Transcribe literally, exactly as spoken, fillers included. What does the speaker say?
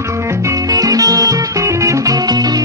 (no speech)